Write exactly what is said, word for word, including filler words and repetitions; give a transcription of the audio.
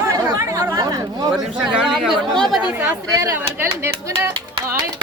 ஒரு நிமிஷம் கவனிங்க. உமாபதி சாஸ்திரியார் அவர்கள் நெற்குண ஆயிரத்தி.